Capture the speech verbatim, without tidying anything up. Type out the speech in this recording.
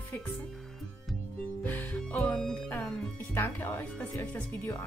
Fixen. Und ähm, ich danke euch, dass ihr euch das Video